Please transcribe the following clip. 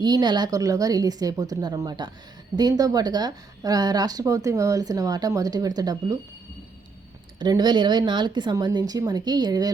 ఈ నెలాఖరులోగా రిలీజ్ చేయబోతున్నారన్నమాట. దీంతో పాటుగా రాష్ట్ర ప్రభుత్వం ఇవ్వవలసిన వాటా మొదటి విడత డబ్బులు 2024కి సంబంధించి మనకి 7,000.